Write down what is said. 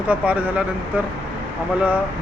पार झाल्यानंतर आम्हाला.